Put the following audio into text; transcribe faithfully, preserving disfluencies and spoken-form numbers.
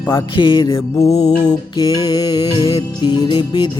পাখির বুকে তীর বিঁধে।